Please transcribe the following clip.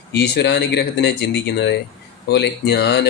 ഈശ്വരാനുഗ്രഹത്തിനെ ചിന്തിക്കുന്നത്, അതുപോലെ ജ്ഞാനം.